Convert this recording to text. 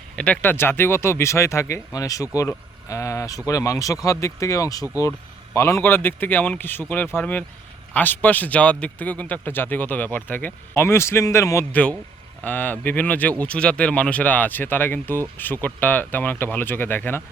এটা একটা জাতিগত বিষয় থাকে, মানে শূকরের মাংস খাওয়ার দিক থেকে এবং শূকর পালন করার দিক থেকে, এমনকি শূকরের ফার্মের আশপাশ যাওয়ার দিক থেকেও কিন্তু একটা জাতিগত ব্যাপার থাকে। অমুসলিমদের মধ্যেও বিভিন্ন যে উঁচু জাতের মানুষেরা আছে তারা কিন্তু শূকরটা তেমন একটা ভালো চোখে দেখে না।